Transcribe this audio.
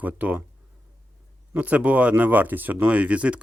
То. Ну, це була не вартість одної візитки.